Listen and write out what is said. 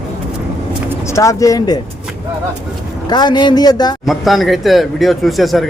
Stop చేయండి. నేను తీయద్దా? మొత్తానికైతే వీడియో చూసేశారు.